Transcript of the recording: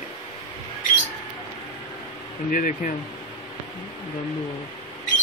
पंजे देखें आप, बंद हुआ।